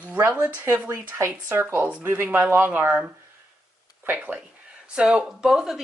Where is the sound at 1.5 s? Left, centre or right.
Right.